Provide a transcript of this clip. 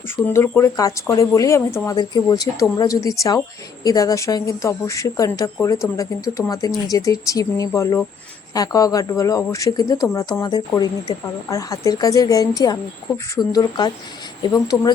সুন্দর করে কাজ করে বলেই আমি তোমাদেরকে বলছি, তোমরা যদি চাও এই দাদার সঙ্গে কিন্তু অবশ্যই কন্ট্যাক্ট করে তোমরা কিন্তু তোমাদের নিজেদের চিমনি বলো, অ্যাকোয়াগার্ড বলো, অবশ্যই কিন্তু তোমরা তোমাদের করে নিতে পারো। আর হাতের কাজের গ্যারেন্টি আমি, খুব সুন্দর কাজ। এবং তোমরা।